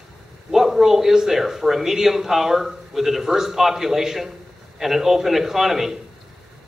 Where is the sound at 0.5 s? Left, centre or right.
Centre.